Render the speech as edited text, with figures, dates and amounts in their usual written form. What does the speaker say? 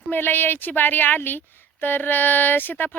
मेला यायची बारी आली तर सीताफळ.